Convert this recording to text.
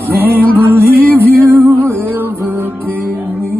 Can't believe you ever gave me.